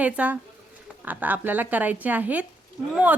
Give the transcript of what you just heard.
घ्यायचा. आता आपल्याला करायचे आहेत मोदक.